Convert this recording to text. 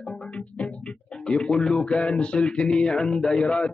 يقول له كان سلتني عن دايرات.